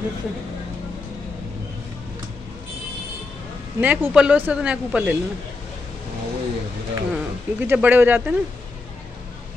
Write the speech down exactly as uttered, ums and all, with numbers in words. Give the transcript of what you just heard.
नेक ऊपर लो इससे तो नेक ऊपर ले लेना। हाँ, वही है। हाँ, क्योंकि जब बड़े हो जाते हैं ना।